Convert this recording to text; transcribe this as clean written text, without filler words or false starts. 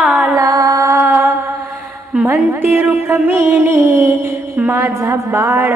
आला. म्हणती रुक्मिणी माझा बाळ.